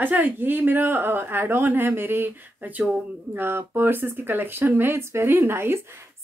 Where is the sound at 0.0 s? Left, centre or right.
Right.